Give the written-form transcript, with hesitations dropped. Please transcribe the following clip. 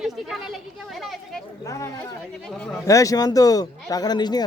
হ্যাঁ সীমান্ত, টাকাটা নিস নি।